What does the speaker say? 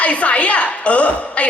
ไอ้ใสอ่ะ เออ ไอ้